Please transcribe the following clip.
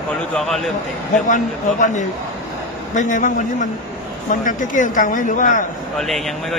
พอรู้ตัวก็เริ่มเตะ 6 วัน6 วันนี่ เป็นไงบ้างวันนี้มันเก้ๆกังๆไหมหรือว่า ก็แรงยังไม่ค่อย